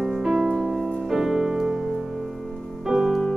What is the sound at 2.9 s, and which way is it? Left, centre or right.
Music, centre.